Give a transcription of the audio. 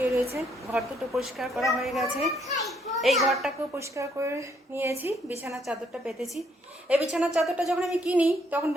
রয়েছে, ঘর দুটো পরিষ্কার করা হয়ে গেছে। এই ঘরটাকেও পরিষ্কার করে নিয়েছি, বিছানার চাদরটা পেতেছি। এই বিছানার চাদরটা যখন আমি কিনি তখন।